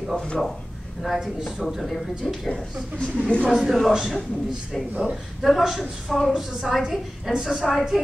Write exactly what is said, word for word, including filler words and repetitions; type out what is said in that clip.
Of law. And I think it's totally ridiculous, because the law shouldn't be stable. The law should follow society, and society.